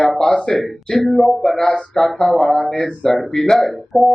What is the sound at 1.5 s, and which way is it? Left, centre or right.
Speech, centre.